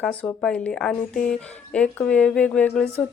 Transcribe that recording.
कासवं पाहिली आणि ते एक वेगवेगळीच होती.